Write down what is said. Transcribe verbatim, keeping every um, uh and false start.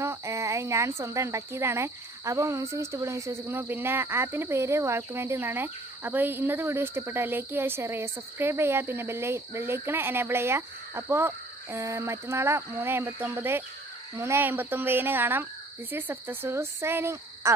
അത് ഞാൻ സ്വന്തം ഉണ്ടാക്കിയതാണ്. അപ്പോൾ മ്യൂസിക് ഇഷ്ടപ്പെടും വിശ്വസിക്കുന്നു. പിന്നെ ആപ്പിന്റെ പേര് വാൾക്ക്മാൻഡ് എന്നാണ്. അപ്പോൾ ഇന്നത്തെ വീഡിയോ ഇഷ്ടപ്പെട്ടാൽ ലൈക്ക് ചെയ്യുക, ഷെയർ ചെയ്യുക, സബ്സ്ക്രൈബ് ചെയ്യുക, പിന്നെ ബെല്ലൈ ബെല്ലൈക്കണെ എനേബിൾ ചെയ്യുക. അപ്പോൾ മറ്റന്നാളെ മൂന്ന് അമ്പത്തൊമ്പത് മൂന്ന് അമ്പത്തൊമ്പതിന് കാണാം. This is Safta signing.